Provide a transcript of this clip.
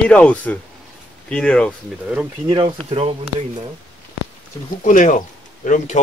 비닐하우스입니다. 여러분 비닐하우스 들어가 본 적 있나요? 지금 후끈해요. 여러분.